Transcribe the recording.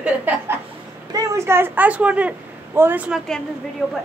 But anyways, guys, I just wanted, well, this is not the end of the video, but.